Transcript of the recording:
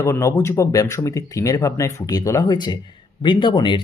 নবযুবক ব্যায়াম সমিতির থিমের ভাবনায় ফুটিয়ে তোলা হয়েছে বৃন্দাবনের।